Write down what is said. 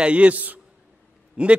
Ya Yesu nde.